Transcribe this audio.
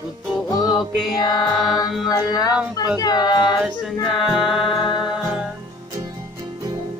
Totoo kayang walang pag-asa na.